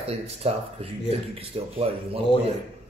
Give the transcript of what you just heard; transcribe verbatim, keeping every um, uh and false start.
It's tough because you think Yeah. you can still play. You wanna play. Oh, yeah.